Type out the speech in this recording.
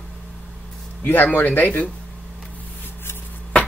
You have more than they do.